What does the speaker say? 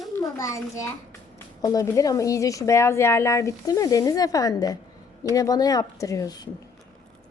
Mı bence? Olabilir ama iyice şu beyaz yerler bitti mi Deniz Efendi? Yine bana yaptırıyorsun.